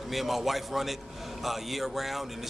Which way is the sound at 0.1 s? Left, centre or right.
Centre.